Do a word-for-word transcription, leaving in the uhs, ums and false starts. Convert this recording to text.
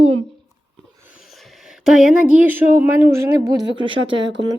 Та я надію, що в мене вже не будуть виключати коментарі.